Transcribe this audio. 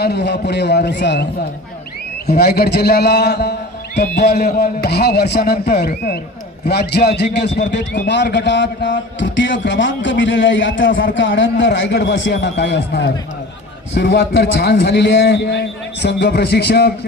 हा पुढे वारसा. रायगड जिल्ह्याला तब्बल 10 वर्षानंतर राज्य अजिंक्य स्पर्धेत कुमार गटात तृतीय क्रमांक मिळालेला आहे. याच्यासारखा आनंद रायगडवासियांना काय असणार? सुरुवात तर छान झालेली आहे. संघ प्रशिक्षक.